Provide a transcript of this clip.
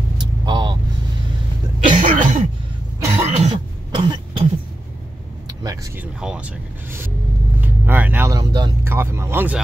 Oh, excuse me, hold on a second. All right, now that I'm done coughing my lungs out.